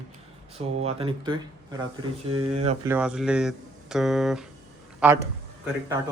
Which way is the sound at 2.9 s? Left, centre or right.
Centre.